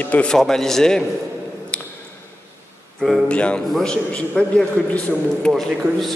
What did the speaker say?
Peu formalisé? Bien. Moi, je n'ai pas bien connu ce mouvement. Je l'ai connu.